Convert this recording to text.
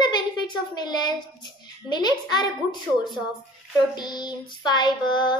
The benefits of millets. Millets are a good source of proteins, fiber,